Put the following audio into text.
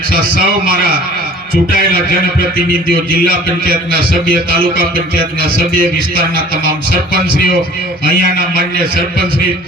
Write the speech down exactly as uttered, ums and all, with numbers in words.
સૌ મારા ચૂંટાયેલા જનપ્રતિનિધિઓ, જિલ્લા પંચાયતના સભ્ય, તાલુકા પંચાયતના સભ્ય, વિસ્તારના તમામ સરપંચશ્રીઓ, અહીંયાના માન્ય સરપંચશ્રી.